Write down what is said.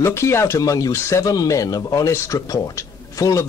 Look ye out among you 7 men of honest report, full of